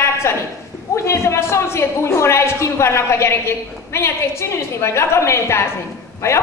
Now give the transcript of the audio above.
Játszani. Úgy nézem, a szomszéd kunyhónál is kint vannak a gyerekek. Menjetek csünűzni vagy lakamentázni. Majd.